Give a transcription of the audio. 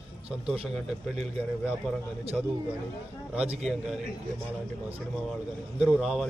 సంతోషంగా అంటే పెళ్ళిళ్ళు కానీ, వ్యాపారం కానీ, చదువు కానీ, రాజకీయం కానీ, మాలాంటి మా సినిమా వాళ్ళు కానీ అందరూ రావాలి.